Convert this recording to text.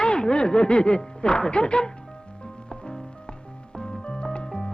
சரி. Come come.